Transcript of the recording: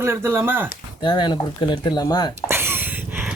எடுத்துடலாமா? தேவையான பொருட்கள் எடுத்துடலாமா?